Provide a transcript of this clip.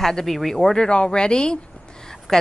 Had to be reordered already. I've got